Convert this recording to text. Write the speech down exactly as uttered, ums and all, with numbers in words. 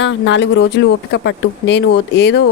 నాలుగు రోజులు ఓపిక పట్టు. నేను ఏదో.